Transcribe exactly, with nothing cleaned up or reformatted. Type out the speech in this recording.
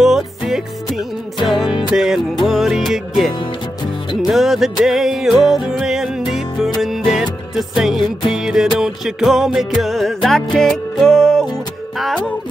Sixteen tons, and what do you get? Another day older and deeper in debt to Saint Peter, don't you call me, 'cause I can't go. I hope.